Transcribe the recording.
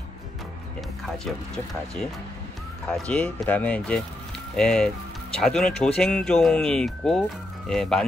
예, 가지 여기 있죠. 가지. 그 다음에 이제 자두는 조생종이 있고, 예,